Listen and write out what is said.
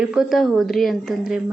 ಹೇಳ್ಕೊತಾ ಹೋದ್ರಿ ಅಂತಂದರೆ.